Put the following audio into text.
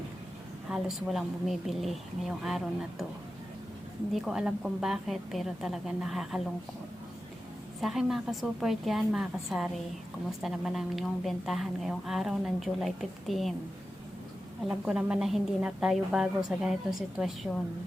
Halos walang bumibili ngayong araw na to. Hindi ko alam kung bakit, pero talaga nakakalungkot. Sa aking mga ka-super dyan, mga kasari, kumusta naman ang inyong bentahan ngayong araw ng July 15? Alam ko naman na hindi na tayo bago sa ganitong sitwasyon.